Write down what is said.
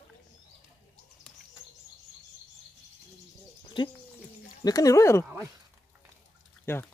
Di, ini kan iro. Ya.